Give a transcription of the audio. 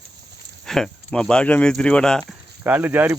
మా భాష మేస్త్రి కూడా కాళ్ళు జారి.